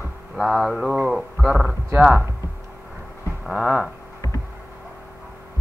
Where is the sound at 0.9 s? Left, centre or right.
Centre.